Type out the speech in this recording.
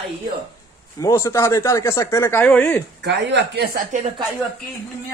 Aí, ó. Moço, você tava deitado aqui, essa telha caiu aí? Caiu aqui, essa telha caiu aqui.